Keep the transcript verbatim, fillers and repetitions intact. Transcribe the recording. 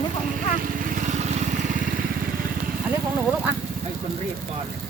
นี่ของหนูค่ะ อันนี้ของหนูลูกอ่ะ ให้คนรีบก่อน